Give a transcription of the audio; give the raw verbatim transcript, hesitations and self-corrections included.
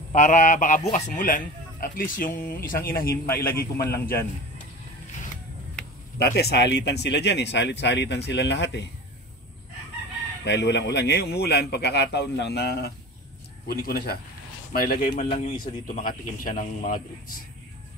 Para baka bukas umulan, at least yung isang inahin, mailagay ko man lang dyan. Dati salitan sila dyan eh. Salit-salitan sila lahat eh. Dahil walang ulan. Ngayon umulan, pagkakataon lang na kunin ko na siya. Mailagay man lang yung isa dito, makatikim siya ng mga grits.